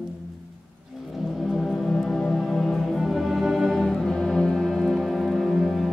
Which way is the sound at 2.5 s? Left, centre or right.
Centre.